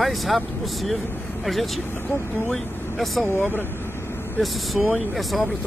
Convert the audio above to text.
Mais rápido possível a gente conclui essa obra, esse sonho, essa obra.